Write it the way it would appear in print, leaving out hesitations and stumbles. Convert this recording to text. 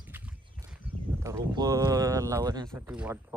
आता रोपं लावण्यासाठी वाट.